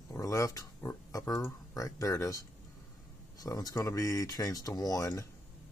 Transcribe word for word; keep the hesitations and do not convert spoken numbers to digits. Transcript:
Lower left, or upper right, there it is. So that one's gonna be changed to one.